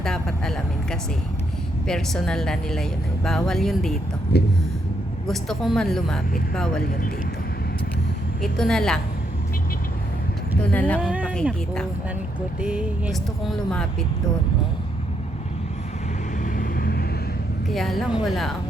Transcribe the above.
Dapat alamin kasi personal na nila yun. Bawal yun dito. Gusto ko man lumapit, bawal yun dito. Ito na lang. Ito na lang ang pakikita ko. Nakunan ko din. Gusto kong lumapit doon, oh. Kaya lang wala akong